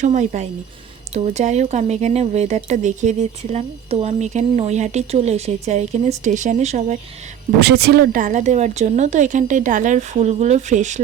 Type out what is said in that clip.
সময় পাইনি। তো যাই হোক, আমি এখানে ওয়েদারটা দেখিয়ে দিচ্ছিলাম। তো আমি এখানে নৈহাটি চলে এসেছি, আর এখানে স্টেশনে সবাই বসেছিল ডালা দেওয়ার জন্য। তো এখানটায় ডালার ফুলগুলো ফ্রেশ।